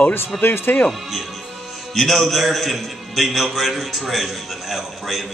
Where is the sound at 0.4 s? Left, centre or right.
Left.